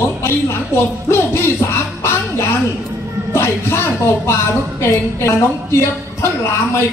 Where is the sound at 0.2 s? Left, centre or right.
Left.